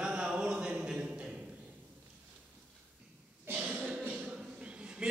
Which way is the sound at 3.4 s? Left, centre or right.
Right.